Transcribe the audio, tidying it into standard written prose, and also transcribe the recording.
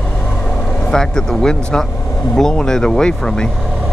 The fact that the wind's not blowing it away from me.